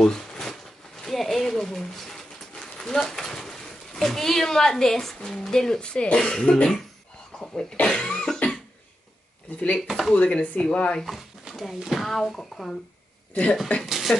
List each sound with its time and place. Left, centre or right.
0.0 s a sound: centre
1.0 s speech: centre
7.3 s cough: centre
9.8 s speech: centre
10.1 s speech: left
11.1 s speech: centre
13.3 s speech: left
13.8 s speech: centre